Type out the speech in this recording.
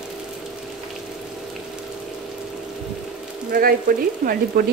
மிளகாய் பொடி, மல்லிப்பொடி.